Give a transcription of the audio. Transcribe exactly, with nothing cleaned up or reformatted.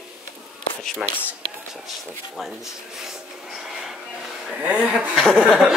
Touch my touch the lens.